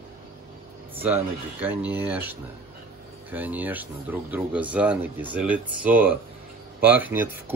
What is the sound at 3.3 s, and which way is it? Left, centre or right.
Speech, centre.